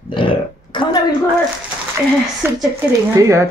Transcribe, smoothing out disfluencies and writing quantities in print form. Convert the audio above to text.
खाना बिल्कुल सिर चक के देगा। ठीक है।